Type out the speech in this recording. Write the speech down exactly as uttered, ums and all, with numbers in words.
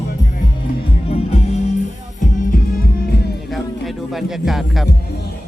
นี่ครับให้ดูบรรยากาศครับ